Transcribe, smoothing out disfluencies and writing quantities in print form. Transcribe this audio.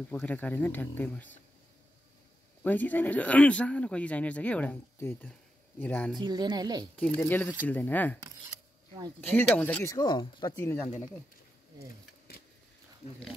पोखेर काटेन ठ्याक्कै बस्छ। कैँची चाहिने रहेछ, सानो कैँची चाहिने रहेछ कि एउटा। त्यही त, यो रानो। चिल्दैन यसले? चिल्दैन। यसले त चिल्दैन। खिल त हुन्छ कि यसको, त चिल्नु जान्दैन कि।